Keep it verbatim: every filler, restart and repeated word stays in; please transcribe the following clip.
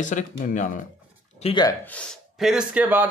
और एक निन्यानवे, ठीक है। फिर इसके बाद।